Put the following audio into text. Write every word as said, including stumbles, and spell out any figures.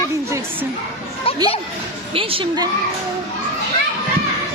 Bineceksin. Bin. Bin şimdi.